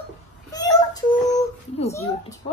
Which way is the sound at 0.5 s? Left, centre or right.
Centre.